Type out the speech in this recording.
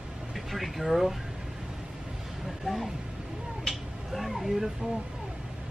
Hey, pretty girl. Hey. Hi, beautiful.